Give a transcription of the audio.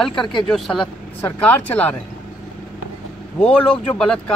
करके जो सरकार चला रहे हैं, वो लोग जो बलात्कार।